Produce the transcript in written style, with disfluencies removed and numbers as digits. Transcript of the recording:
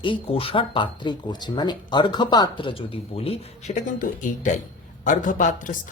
এই কোষার পাত্রেই করছি। মানে অর্ঘ্যপাত্র যদি বলি সেটা কিন্তু এইটাই অর্ঘ্যপাত্র।